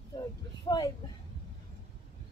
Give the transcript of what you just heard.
35.